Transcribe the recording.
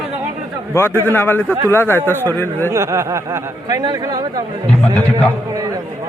বর দিতে না পারলে তো তোলা যায় তোর শরীর রে। ডিম্বান্দা।